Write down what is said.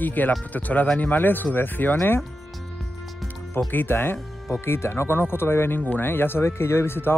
Y que las protectoras de animales, subvenciones, poquitas, ¿eh? Poquitas, no conozco todavía ninguna, ¿eh? Ya sabéis que yo he visitado